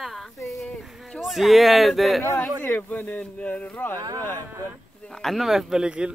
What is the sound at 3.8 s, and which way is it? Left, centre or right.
Speech, left.